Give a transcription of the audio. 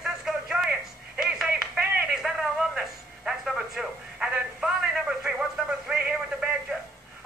Francisco Giants. He's a fan. He's not an alumnus. That's number two. And then finally, number three. What's number three here with the bad?